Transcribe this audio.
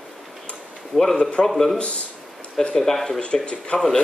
What are the problems? Let's go back to restrictive covenants.